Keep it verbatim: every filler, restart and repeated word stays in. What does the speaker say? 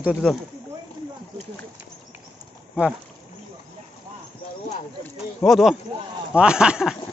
Tu tu tu. Wah. Oh tu. Wah.